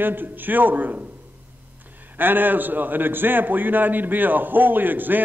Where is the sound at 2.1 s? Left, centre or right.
Right.